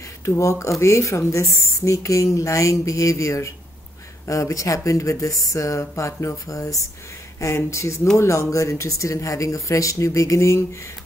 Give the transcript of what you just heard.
To walk away from this sneaking, lying behavior which happened with this partner of hers. And she's no longer interested in having a fresh new beginning.